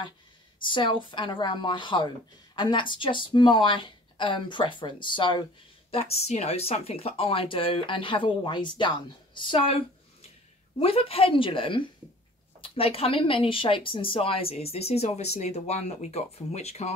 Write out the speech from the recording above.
myself and around my home. And that's just my preference. So that's, you know, something that I do and have always done. So with a pendulum, they come in many shapes and sizes. This is obviously the one that we got from Witchcraft.